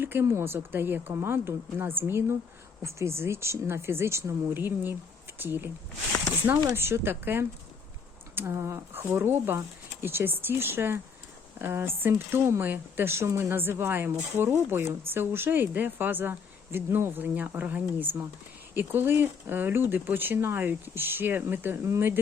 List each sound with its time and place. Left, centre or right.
0.0 s speech: right
6.7 s speech: right